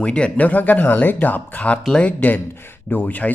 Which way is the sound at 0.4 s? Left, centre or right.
Left.